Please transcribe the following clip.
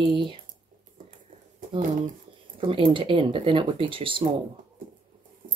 From end to end, but then it would be too small.